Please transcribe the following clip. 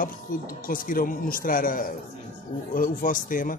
Porque conseguiram mostrar o vosso tema.